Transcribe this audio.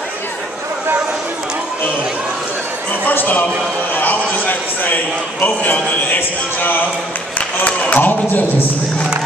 Well, first off, I would just like to say both of y'all did an excellent job. All the judges.